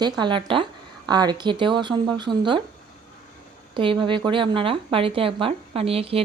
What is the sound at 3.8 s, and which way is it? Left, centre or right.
Speech, right.